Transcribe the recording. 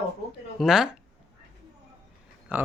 না?